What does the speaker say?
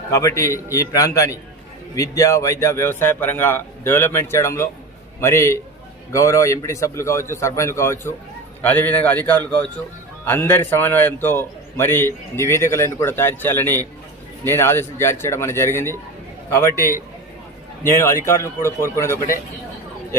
కాబట్టి ఈ ప్రాంతాన్ని విద్య, వైద్య, వ్యవసాయ పరంగా డెవలప్మెంట్ చేయడంలో మరి గౌరవ ఎంపీటీ సభ్యులు కావచ్చు, సర్పంచ్లు కావచ్చు, అదేవిధంగా అధికారులు కావచ్చు, అందరి సమన్వయంతో మరి నివేదికలను కూడా తయారు చేయాలని నేను ఆదేశాలు జారీ చేయడం అనేది జరిగింది. కాబట్టి నేను అధికారులు కూడా కోరుకునేది ఒకటే.